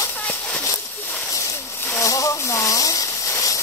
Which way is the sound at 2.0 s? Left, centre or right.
Left.